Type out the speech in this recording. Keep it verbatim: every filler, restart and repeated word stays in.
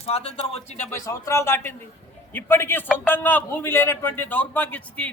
స్వాతంత్రం వచ్చి డెబ్బై సంవత్సరాలు దాటింది. ఇప్పటికీ సొంతంగా భూమి లేనటువంటి దౌర్భాగ్య స్థితి.